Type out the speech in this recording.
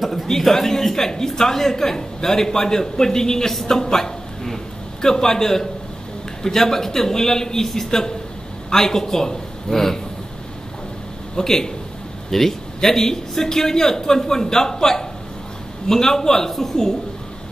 Dialirkan, disalirkan daripada pendinginan setempat kepada pejabat kita melalui sistem iCocol. Okey. Jadi? Jadi sekiranya tuan-tuan dapat mengawal suhu.